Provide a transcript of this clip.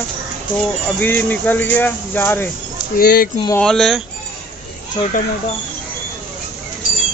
तो अभी निकल गया, जा रहे। ये एक मॉल है छोटा मोटा।